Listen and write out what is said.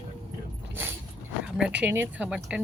আমরা ট্রেনের খাবারটা।